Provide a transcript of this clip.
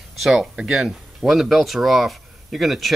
So again, when the belts are off, you're going to check.